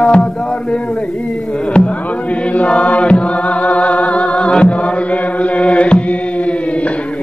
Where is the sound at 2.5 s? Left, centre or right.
Left.